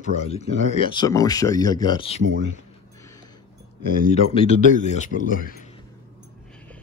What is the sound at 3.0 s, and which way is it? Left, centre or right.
Music, centre.